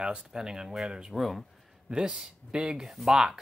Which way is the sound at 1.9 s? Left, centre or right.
Right.